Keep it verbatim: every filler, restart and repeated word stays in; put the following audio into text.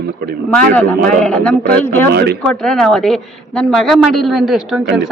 ಕೊಡಿ madam. Theatre ಮಾಡೋಣ ಮಾಡೋಣ. ನಮ್ಮ ಕೈಲಿ ದೇವ್ರು ದುಡ್ಡು ಕೊಟ್ರೆ ನಾವು ಅದೇ, ನನ್ನ ಮಗ ಮಾಡಿಲ್ವೇನ್ರಿ ಎಷ್ಟೊಂದು ಕೆಲಸ.